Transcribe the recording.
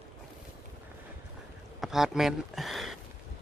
อพาร์ตเมนต์